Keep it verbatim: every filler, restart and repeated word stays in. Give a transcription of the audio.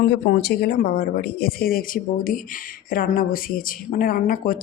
সঙ্গে পৌঁছে গেলাম বাবার বাড়ি। এসেই দেখছি বৌদি রান্না বসিয়েছে, মানে রান্না করছে।